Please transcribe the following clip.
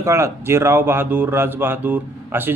काळात जे राव बहादूर, राजबहादूर असे.